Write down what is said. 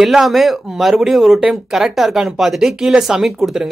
எல்லாமே மறுபடியும் ஒரு டைம் கரெக்டாக இருக்கான்னு பார்த்துட்டு கீழே சப்மிட் கொடுத்துருங்க.